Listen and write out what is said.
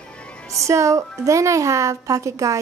So then I have Pocket Guy.